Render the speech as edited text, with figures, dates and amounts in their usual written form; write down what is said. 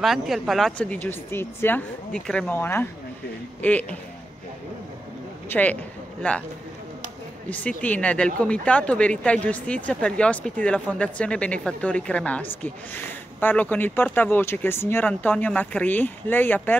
Davanti al Palazzo di Giustizia di Cremona e c'è il sit-in del Comitato Verità e Giustizia per gli ospiti della Fondazione Benefattori Cremaschi. Parlo con il portavoce, che è il signor Antonio Macri. Lei ha aperto